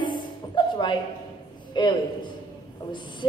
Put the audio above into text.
That's right, aliens. I was